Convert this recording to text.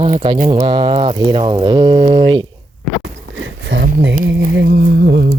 ก็ยังว่าพี่น้องเอ้ย สามแดง